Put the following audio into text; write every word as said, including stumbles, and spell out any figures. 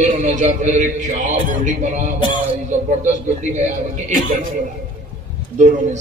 दोनों नजर पड़े, अरे क्या बिल्डिंग बना भाई, जबरदस्त बिल्डिंग है यार, एक जना बोला दोनों में।